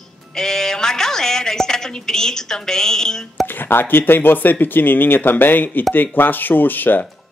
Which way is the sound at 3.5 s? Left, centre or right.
Left.